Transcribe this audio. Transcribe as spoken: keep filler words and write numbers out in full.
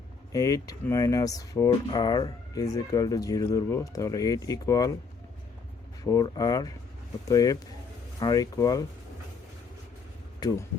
Eight minus four r is equal to zero ধরবো, তাহলে eight equal four আর, অতএব আর equal to.